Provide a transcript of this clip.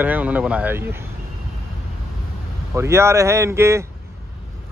हैं, उन्होंने बनाया ये। और ये आ रहे हैं इनके।